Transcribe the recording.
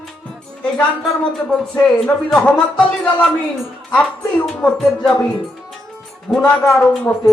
এই গানটার মধ্যে বলছে, নবী রহমাতাল্লিল আলামিন, আপনি উম্মতের জামিন, গুনাহগার উম্মতের।